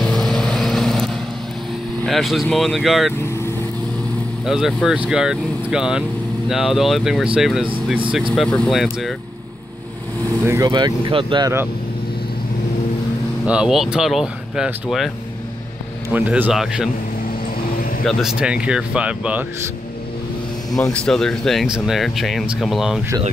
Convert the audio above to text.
Ashley's mowing the garden. That was our first garden. It's gone. Now the only thing we're saving is these 6 pepper plants here. Then go back and cut that up. Walt Tuttle passed away. Went to his auction. Got this tank here, $5. Amongst other things in there, chains come along, shit like